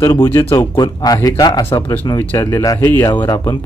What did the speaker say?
चतुर्भुज चौकोन आहे का असा प्रश्न विचारलेला आहे. यावर आपण